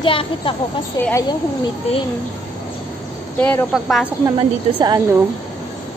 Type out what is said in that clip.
Jacket ako kasi ayaw kong umitim. Pero pagpasok naman dito sa ano,